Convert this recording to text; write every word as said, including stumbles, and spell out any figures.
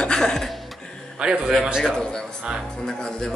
ありがとうございました。ありがとうございます。はい。こんな感じで。